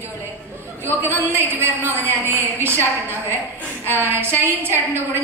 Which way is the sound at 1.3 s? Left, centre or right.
Right.